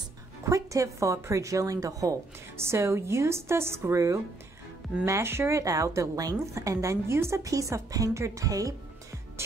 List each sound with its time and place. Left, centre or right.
0.4 s a woman's voice: right
2.5 s a woman's voice: right